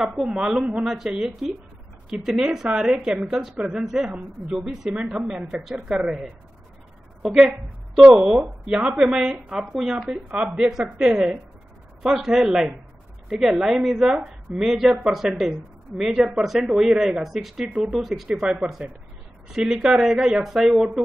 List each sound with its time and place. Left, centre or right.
0.0 s a woman's voice: centre